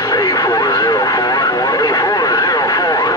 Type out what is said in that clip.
8404, 8404.